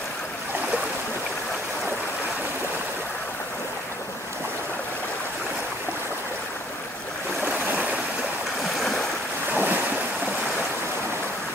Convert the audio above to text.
(no speech)